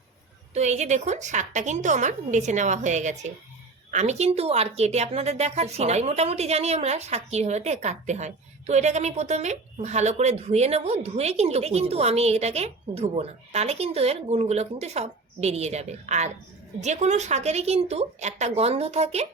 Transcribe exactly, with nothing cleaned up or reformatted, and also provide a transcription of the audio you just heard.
তো এই যে দেখুন, শাকটা কিন্তু আমার বেছে নেওয়া হয়ে গেছে। আমি কিন্তু আর কেটে আপনাদের দেখাচ্ছি না, সবাই মোটামুটি জানি আমরা শাক কীভাবে কাটতে হয়। তো এটাকে আমি প্রথমে ভালো করে ধুয়ে নেব। ধুয়ে কিন্তু কিন্তু আমি এটাকে ধুবো না, তাহলে কিন্তু এর গুণগুলো কিন্তু সব বেরিয়ে যাবে। আর যে কোনো শাকেরই কিন্তু একটা গন্ধ থাকে।